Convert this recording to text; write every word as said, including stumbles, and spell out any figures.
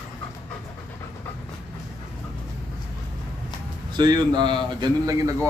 So yun, uh, ganun lang yung nagawa.